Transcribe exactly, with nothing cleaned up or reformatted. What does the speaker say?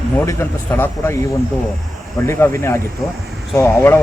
ನೋಡಿದಂಥ ಸ್ಥಳ ಕೂಡ ಈ ಒಂದು ಬಳ್ಳಿಗಾವಿನೇ ಆಗಿತ್ತು. ಸೊ ಅವಳ.